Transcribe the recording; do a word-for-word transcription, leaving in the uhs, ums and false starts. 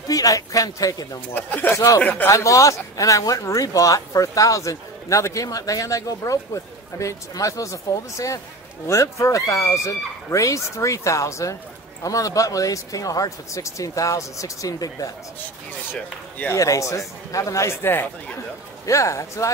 Beat, I can't take it no more. So I lost, and I went and rebought for a thousand. Now the game, the hand I go broke with, I mean, am I supposed to fold this hand? Limp for a thousand, raise three thousand. I'm on the button with ace, king of hearts with sixteen thousand, sixteen big bets. Easy shit. Yeah, He had aces. Have a nice day. Yeah, that's what I.